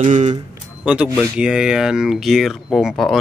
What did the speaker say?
Dan untuk bagian gear pompa.